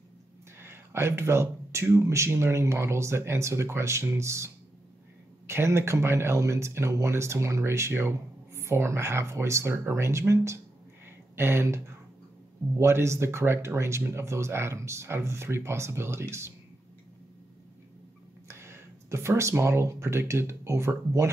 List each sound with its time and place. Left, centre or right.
0.6 s speech: right
5.5 s speech: right
11.1 s a sound: right
12.7 s speech: right
18.5 s speech: right